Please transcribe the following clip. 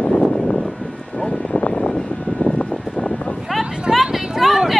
Dropped it, dropped it, dropped it!